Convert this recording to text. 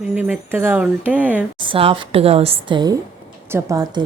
పిండి మెత్తగా ఉంటే సాఫ్ట్గా వస్తాయి చపాతీలు.